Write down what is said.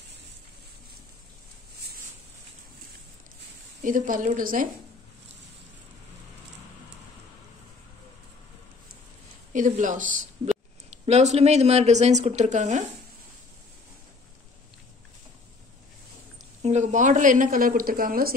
இது பல்லு டிசைன். இது பிளவுஸ். பிளவுஸ்லுமே இது மாதிரி டிசைன்ஸ் கொடுத்துருக்காங்க. உங்களுக்கு பார்டரில் என்ன கலர் கொடுத்துருக்காங்களோ.